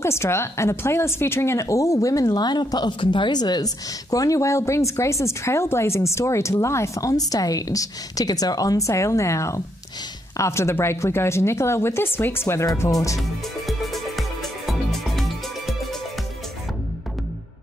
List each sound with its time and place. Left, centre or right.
0.0 s a woman's voice: left
13.7 s music: centre